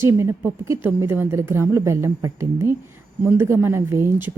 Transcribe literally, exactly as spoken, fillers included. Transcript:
మినపప్పుకి తొమ్మిది వందల గ్రాములు బెల్లం పట్టింది. ముందుగా మనం వేయించి.